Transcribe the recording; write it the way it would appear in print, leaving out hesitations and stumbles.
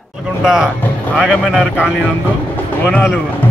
Nalgonda ఆగమేనగర్ colony Nandu Bonalu.